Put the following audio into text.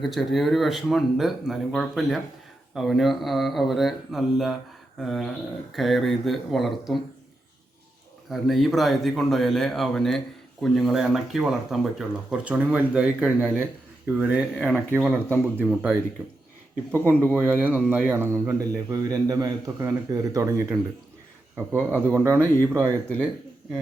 ചെറിയൊരു വിഷമമുണ്ട്, എന്നാലും കുഴപ്പമില്ല. അവന് അവരെ നല്ല കെയർ ചെയ്ത് വളർത്തും. കാരണം ഈ പ്രായത്തിൽ കൊണ്ടുപോയാലേ അവനെ കുഞ്ഞുങ്ങളെ ഇണക്കി വളർത്താൻ പറ്റുള്ളൂ. കുറച്ചുകൂടി വലുതായി കഴിഞ്ഞാൽ ഇവരെ ഇണക്കി വളർത്താൻ ബുദ്ധിമുട്ടായിരിക്കും. ഇപ്പോൾ കൊണ്ടുപോയാൽ നന്നായി ഇണങ്ങും. കണ്ടില്ലേ, ഇപ്പോൾ ഇവരെന്റെ മേത്തൊക്കെ അങ്ങനെ കയറി തുടങ്ങിയിട്ടുണ്ട്. അപ്പോൾ അതുകൊണ്ടാണ് ഈ പ്രായത്തിൽ.